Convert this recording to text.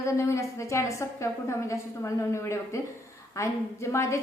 जर नवीन असेल तर चॅनल सबस्क्राईब करून ठेवा, म्हणजे असे तुम्हाला नवीन व्हिडिओ बघतील. आणि जे माझ्या.